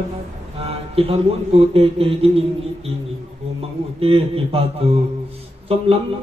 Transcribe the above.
Kilhamon to teitei dingin nitin hinkho mang ute ti pa chu chomlam.